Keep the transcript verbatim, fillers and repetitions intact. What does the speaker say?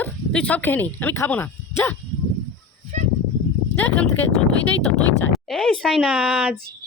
তুই সব খেয়ে নি, আমি খাবো না, যা যা এখান থেকে, যতই দেই ততই চাই। এই সাইনাজ।